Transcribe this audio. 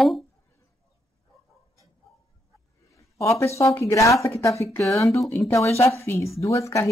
Ó, pessoal, que graça que tá ficando. Então, eu já fiz duas carreiras.